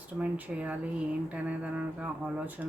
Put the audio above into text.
Investment చేయాలి ఏంటనేది అనగా ఆలోచన.